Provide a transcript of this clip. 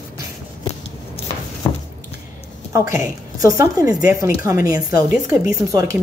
Okay, so something is definitely coming in slow. This could be some sort of